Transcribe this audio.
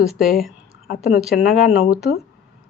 చూస్తే అతను చిన్నగా నవ్వుతూ.